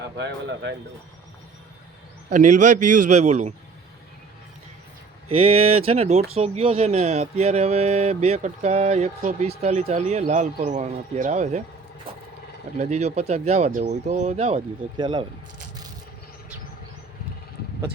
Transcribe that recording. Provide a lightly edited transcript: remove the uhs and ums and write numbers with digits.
ભાઈ, ઓલા ભાઈ દઉં. આ નીલભાઈ, પિયુષભાઈ બોલું. એ છે ને 150 ગયો છે ને અત્યારે હવે બે કટકા 145 ચાલીએ લાલ પરવાણ અત્યારે આવે છે. એટલે હજી જો 50 જવા દેવો હોય તો જવા દો, તો ખ્યાલ આવે. પછી.